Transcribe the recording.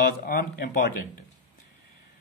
آز آمٕتۍ اِمپاٹنٹ۔